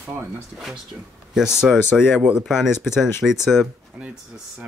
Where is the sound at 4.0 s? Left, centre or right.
Centre.